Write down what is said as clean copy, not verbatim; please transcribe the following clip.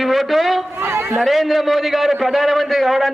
Vote Narendra Modi గారు ప్రధానమంత్రి కావడానికి.